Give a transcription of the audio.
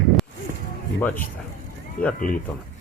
Бачите, як літом.